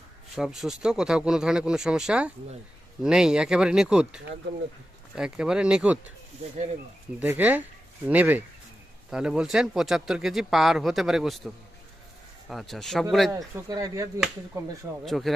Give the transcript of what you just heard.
সব সুস্থ, কোথাও কোনো ধরনের কোনো সমস্যা নাই। নেই, একেবারে নিখুঁত। একদম নিখুঁত। একেবারে নিখুঁত। দেখে নেবে। দেখে নেবে। তাহলে বলছেন 75 কেজি পার হতে পারে গোস্ত। আচ্ছা, সবগুলাই চোখের আইডিয়া 2-1 কেজি কম বেশি হবে। চোখের।